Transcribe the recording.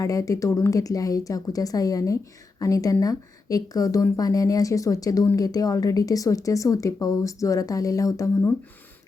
ते तोडून घेतले आहे चाकूच्या साहाय्याने आणि त्यांना एक दोन पाण्याने असे स्वच्छ धुवून घेते. ऑलरेडी ते स्वच्छच होते, पाऊस जोरात आलेला होता म्हणून.